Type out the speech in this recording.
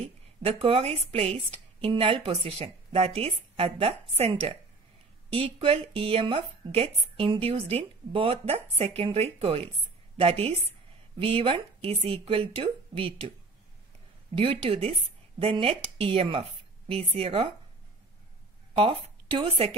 The core is placed in null position, that is at the center. Equal EMF gets induced in both the secondary coils, that is V1 is equal to V2. Due to this, the net EMF V0 of two secondary